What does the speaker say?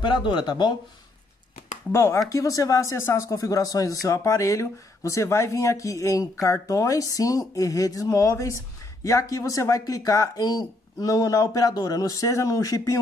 Operadora, tá bom? Bom, aqui você vai acessar as configurações do seu aparelho. Você vai vir aqui em cartões, SIM e redes móveis. E aqui você vai clicar na operadora, seja no chip.